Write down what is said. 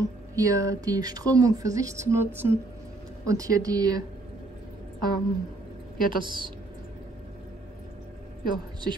Hier die Strömung für sich zu nutzen und hier die, ja, das, ja, sich